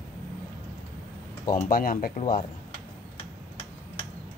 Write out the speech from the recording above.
Pompa nyampe keluar.